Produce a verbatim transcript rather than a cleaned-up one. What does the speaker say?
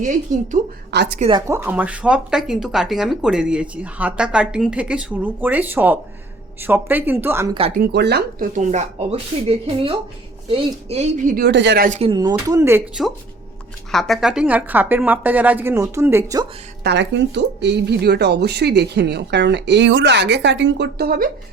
দিয়েই কিন্তু আজকে দেখো আমার সবটা কিন্তু কাটিং আমি করে দিয়েছি। হাতা কাটিং থেকে শুরু করে সব সবটাই কিন্তু আমি কাটিং করলাম। তো তোমরা অবশ্যই দেখে নিও। এই এই ভিডিওটা যারা আজকে নতুন দেখছো, হাতা কাটিং আর খাপের মাপটা যারা আজকে নতুন দেখছো, তারা কিন্তু এই ভিডিওটা অবশ্যই দেখে নিও, কারণ এইগুলো আগে কাটিং করতে হবে।